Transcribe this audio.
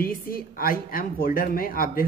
DCIM folder में आप देख।